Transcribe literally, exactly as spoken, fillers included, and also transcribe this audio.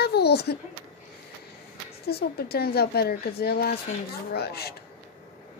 Level. Just hope it turns out better because the last one was rushed.